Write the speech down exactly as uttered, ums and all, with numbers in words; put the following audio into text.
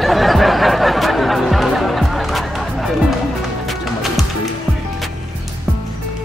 Blue, blue, blue.